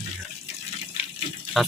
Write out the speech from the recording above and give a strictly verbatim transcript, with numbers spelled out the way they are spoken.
ถ้า